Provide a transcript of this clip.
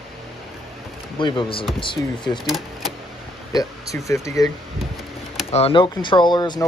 I believe it was a 250. Yeah, 250 gig. No controllers, no